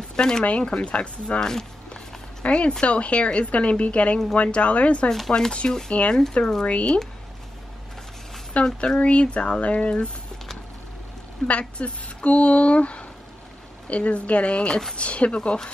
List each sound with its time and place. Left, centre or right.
0.1 s speech: centre
0.5 s speech: left
5.3 s speech: left
8.5 s speech: left
11.4 s speech: left